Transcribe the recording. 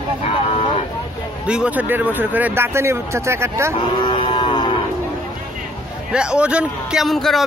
2 বছর 1.5 বছর করে। দাঁতে নিয়ে চাচা একটা ওজন কেমন করে হবে?